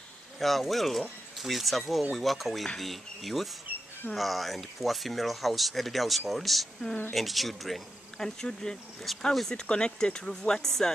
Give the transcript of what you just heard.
Well, with SAVO, we work with the youth and poor female headed households and children. And children. Yes, how is it connected to RUVWATSA?